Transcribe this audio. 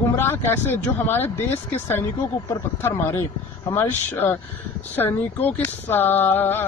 गुमराह कैसे? जो हमारे देश के सैनिकों के ऊपर पत्थर मारे, हमारे सैनिकों के।